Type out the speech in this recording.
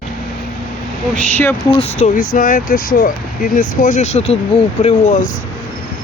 Вообще пусто. Ви знаєте, що і не схоже, що тут був привоз.